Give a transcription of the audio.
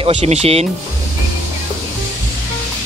Washing machine.